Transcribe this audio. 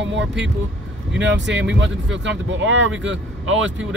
More people. You know what I'm saying? We want them to feel comfortable. Or we could always people.